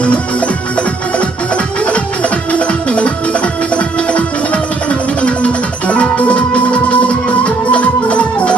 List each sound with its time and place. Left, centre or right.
0.0 s music: left